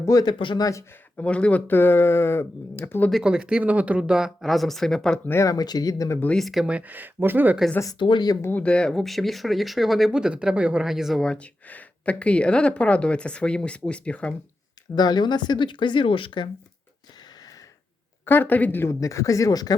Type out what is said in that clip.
Будете пожинати, можливо, плоди колективного труда разом з своїми партнерами чи рідними, близькими. Можливо, якесь застолье буде. В общем, якщо його не буде, то треба його організувати. Такий, треба порадуватися своїм успіхам. Далі у нас ідуть козірожки. Карта відлюдник. Козірожка.